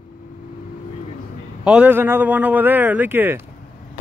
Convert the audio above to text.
Oh, there's another one over there. Look it.